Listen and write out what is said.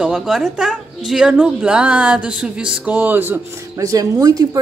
Agora tá dia nublado, chuviscoso, mas é muito importante.